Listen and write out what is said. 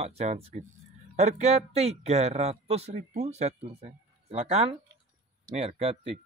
Jangan skip. Harga 300.000 set bonsai. Silakan. Ini harga.